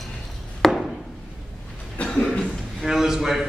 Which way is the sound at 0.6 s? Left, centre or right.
Centre.